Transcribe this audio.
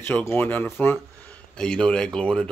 Going down the front, and you know that glow in the